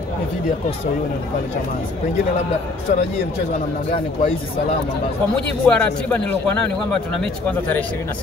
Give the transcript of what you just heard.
Ni dhidi ya Coastal Union pale Chamazi. Pengine labda tutarajie mchezo wa namna gani kwa hizi salamu ambazo? Kwa mujibu wa ratiba niliyokuwa nayo ni kwamba tuna mechi kwanza tarehe 26.